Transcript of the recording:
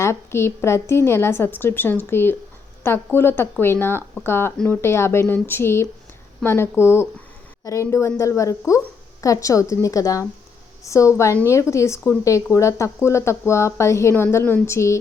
యాప్కి ప్రతి నెల సబ్స్క్రిప్షన్స్కి తక్కువలో తక్కువైనా ఒక 150 నుంచి మనకు 200 వరకు ఖర్చు అవుతుంది కదా. సో 1 ఇయర్కు తీసుకుంటే కూడా తక్కువలో తక్కువ 1500 నుంచి.